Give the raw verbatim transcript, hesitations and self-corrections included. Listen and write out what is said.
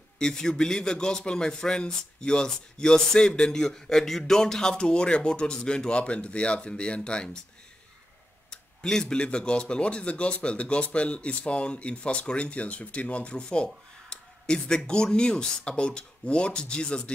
If you believe the gospel, my friends, you are, you are saved, and you, and you don't have to worry about what is going to happen to the earth in the end times. Please believe the gospel. What is the gospel? The gospel is found in First Corinthians fifteen, one through four. It's the good news about what Jesus did.